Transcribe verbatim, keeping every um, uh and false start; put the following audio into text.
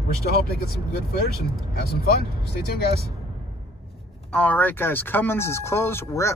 We're still hoping to get some good footage and have some fun. Stay tuned, guys. All right, guys, Cummins is closed. We're at